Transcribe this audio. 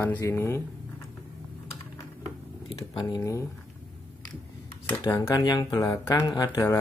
Sini, di depan ini. Sedangkan yang belakang adalah